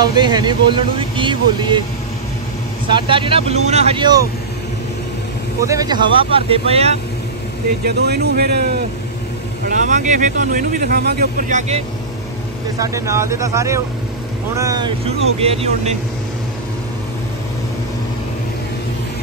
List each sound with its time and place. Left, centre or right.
0.0 s speech: centre
2.9 s speech: centre
5.6 s speech: centre
7.8 s speech: right
9.7 s speech: right
12.7 s speech: centre